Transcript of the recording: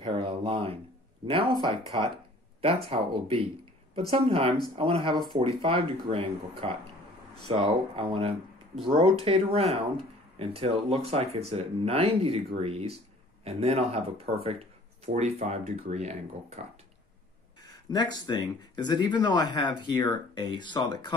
Parallel line. Now if I cut, that's how it will be. But sometimes I want to have a 45-degree angle cut. So I want to rotate around until it looks like it's at 90 degrees, and then I'll have a perfect 45-degree angle cut. Next thing is that even though I have here a saw that cuts